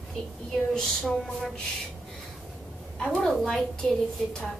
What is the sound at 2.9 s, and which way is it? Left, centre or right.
A woman's voice, centre.